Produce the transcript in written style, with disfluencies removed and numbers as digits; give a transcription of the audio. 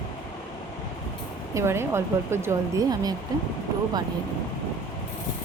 এবারে অল্প অল্প জল দিয়ে আমি একটা ডো বানিয়ে নেব।